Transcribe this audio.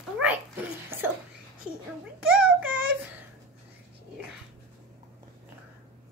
Alright, so here we go, guys. Here.